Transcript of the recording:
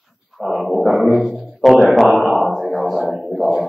啊，冇咁多謝翻阿鄭教授演講。